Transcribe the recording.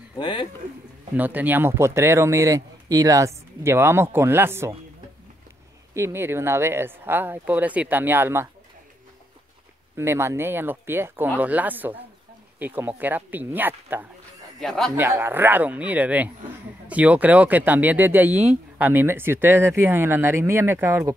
¿Eh? No teníamos potrero, mire, y las llevábamos con lazo. Y mire, una vez, ay, pobrecita mi alma, me manejan los pies con los lazos. Y como que era piñata. Me agarraron, mire, ve. Yo creo que también desde allí, a mí, si ustedes se fijan en la nariz mía, me acaba algo.